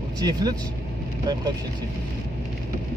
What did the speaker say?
وتيفلت غيبقى يمشي لتيفلت.